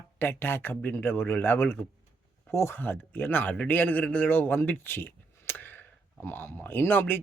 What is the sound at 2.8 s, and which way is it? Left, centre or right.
Speech, left.